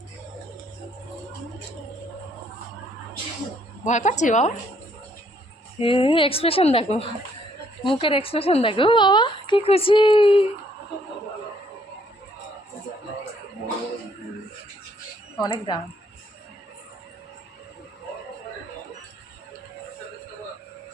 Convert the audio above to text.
ভয় পাচ্ছি বাবা? এ এক্সপ্রেশন দেখো, মুখের এক্সপ্রেশন দেখো, বাবা কি খুশি। অনেক দাম।